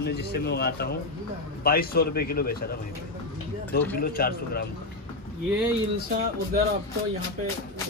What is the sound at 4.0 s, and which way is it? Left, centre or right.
Speech, left.